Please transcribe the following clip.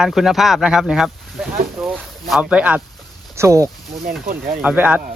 านคุณภาพนะครับนี่ครับ เอาไปอัดโศก โมเมนต์คนแถวนี้ เอาไปอัด